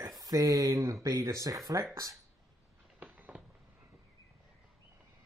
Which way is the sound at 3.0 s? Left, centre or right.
Right.